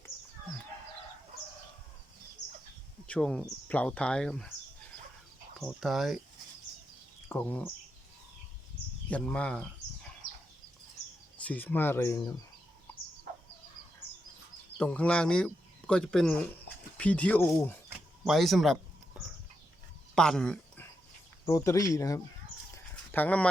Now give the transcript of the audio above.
ช่วงเพลาท้ายครับ เพลาท้าย ของ ยันมา45แรงครับ ตรงข้างล่างนี้ก็จะเป็น PTO ไว้สำหรับ ปั่น โรตารี่นะครับ ถังน้ำมัน